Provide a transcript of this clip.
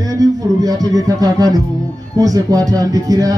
Ebivvulu byategeka kaakano kunze kwatandikira.